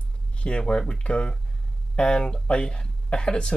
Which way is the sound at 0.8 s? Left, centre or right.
Left.